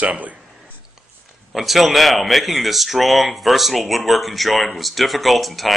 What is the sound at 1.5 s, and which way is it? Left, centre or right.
Speech, centre.